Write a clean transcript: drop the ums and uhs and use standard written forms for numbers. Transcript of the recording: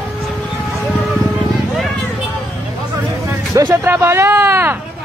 Deixa eu trabalhar!